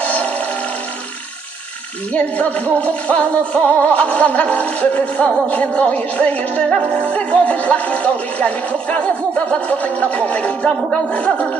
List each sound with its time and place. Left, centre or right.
0.0 s music: left
2.1 s music: left